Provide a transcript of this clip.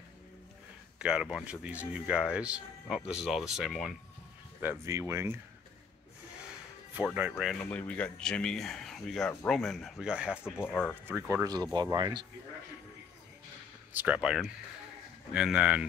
Got a bunch of these new guys. Oh, this is all the same one. That V-Wing. Fortnite randomly. We got Jimmy. We got Roman. We got half the or three-quarters of the bloodlines. Scrap iron. And then